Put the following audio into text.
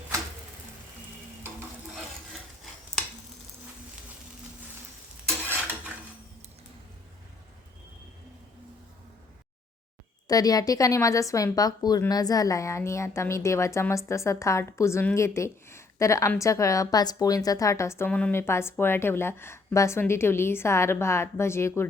तर या ठिकाणी माझा स्वयंपाक पूर्ण झाला आहे आणि आता मी देवाचा मस्त असा थाट पूजून घेते. तर आमच्याकडं 5 पोळींचा थाट असतो म्हणून मी 5 पोळ्या ठेवल्या, बासुंदी ठेवली, सार, भात, भजे, कुरडया.